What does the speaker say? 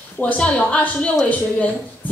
我校有26位学员。